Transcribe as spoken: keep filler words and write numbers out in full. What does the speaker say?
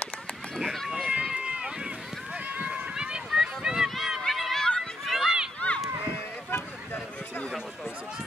To me, the most basic.